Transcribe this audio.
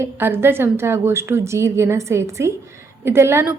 ಅರ್ಧ ಚಮಚ ಆಗುವಷ್ಟು ಜೀರಿಗೆನ ಸೇರಿಸಿ ಇದೆಲ್ಲನೂ.